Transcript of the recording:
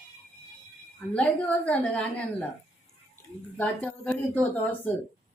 आणि लय दिवस झालं गाण्यांना जात्यावर दळीत होतो असं.